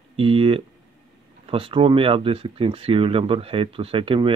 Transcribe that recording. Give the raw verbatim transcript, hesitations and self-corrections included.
ये first row में आप देख सकते हैं सीरियल नंबर है, तो सेकंड में।